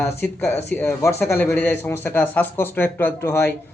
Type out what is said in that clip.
বর্ষাকালে বেড়ে যায় সমস্যাটা, শ্বাসকষ্ট একটু আধটু হয়।